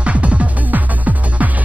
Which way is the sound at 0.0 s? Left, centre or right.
Right.